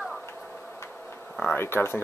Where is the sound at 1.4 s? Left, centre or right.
Left.